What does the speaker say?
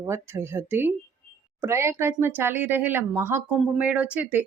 શરૂઆત થઈ હતી. પ્રયાગરાજમાં ચાલી રહેલા મહાકુંભ મેળો છે તે.